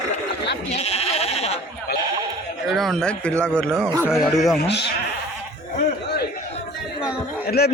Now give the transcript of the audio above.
ఏడా ఉన్నాయి పిల్ల గొర్రెలు, ఒకసారి అడుగుదాము. ఎట్లా?